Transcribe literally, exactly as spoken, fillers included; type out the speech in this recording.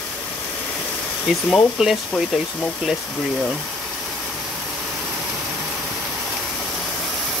Smokeless po ito, smokeless grill.